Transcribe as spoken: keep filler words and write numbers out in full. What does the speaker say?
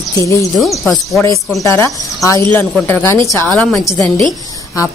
తెలియదు, పసుపు కూడా వేసుకుంటారా ఆయిల్ అనుకుంటారు, కానీ చాలా మంచిదండి. ఆ.